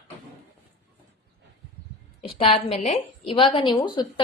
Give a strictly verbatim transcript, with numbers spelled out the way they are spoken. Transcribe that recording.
ಇಷ್ಟಾದ್ಮೇಲೆ ಇವಾಗ ನೀವು ಸುತ್ತ.